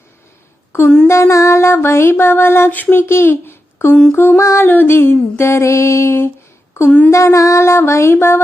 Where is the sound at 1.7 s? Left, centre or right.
Left.